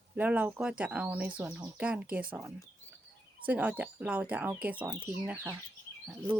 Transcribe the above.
แล้วเราก็จะเอาในส่วนของก้านเกสร ซึ่งเราจะเอาเกสรทิ้งนะคะ รู